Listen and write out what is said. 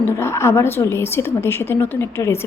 বন্ধুরা, আবারও চলে এসেছি তোমাদের সাথে নতুন একটা রেসিপি।